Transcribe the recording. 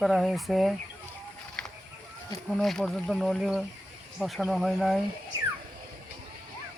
করা হয়েছে, এখনো পর্যন্ত নলি বসানো হয় নাই।